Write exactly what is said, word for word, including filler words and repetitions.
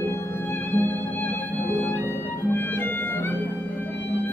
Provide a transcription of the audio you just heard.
(no speech)